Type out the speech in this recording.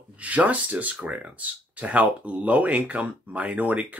Justice grants to help low-income minority